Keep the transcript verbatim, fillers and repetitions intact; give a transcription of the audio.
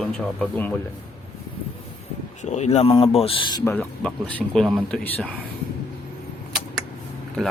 Tsaka pag umulan. So ilang mga boss, balak baklasin ko naman to isa.